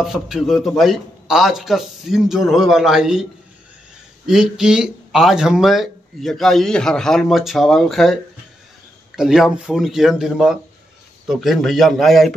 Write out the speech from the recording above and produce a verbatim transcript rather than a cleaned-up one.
आप सब ठीक हो। तो भाई आज का सीन जो होए वाला है ये कि आज हमें यकाई हर हाल में छावा है। कल हम फोन किए दिन में तो कहें भैया ना आई।